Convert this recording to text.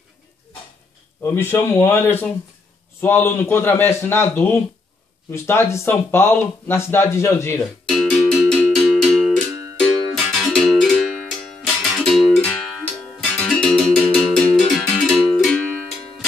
Eu me chamo Anderson, sou aluno contramestre Nadu, no estado de São Paulo, na cidade de Jandira.